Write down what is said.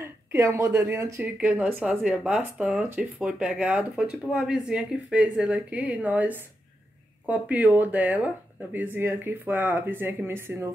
Que é um modelinho antigo que nós fazia bastante, foi pegado. Foi tipo uma vizinha que fez ele aqui e nós copiou dela. A vizinha que foi a vizinha que me ensinou.